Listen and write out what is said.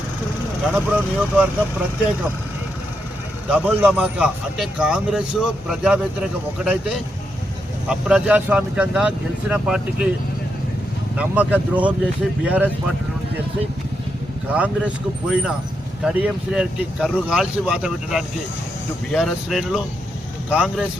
గణపురం నియోజకవర్గం ప్రత్యేకం డబుల్ ధమాకా అంటే కాంగ్రెస్ ప్రజా వ్యతిరేకం ఒకటైతే, అప్రజాస్వామికంగా గెలిచిన పార్టీకి నమ్మక ద్రోహం చేసి బీఆర్ఎస్ పార్టీ నుండి గెలిచి కాంగ్రెస్కు పోయిన కడియం శ్రీహరికి కర్రు కాల్చి వాత పెట్టడానికి ఇటు బీఆర్ఎస్ శ్రేణులు, కాంగ్రెస్.